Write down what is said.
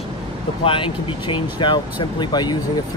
The platen can be changed out simply by using a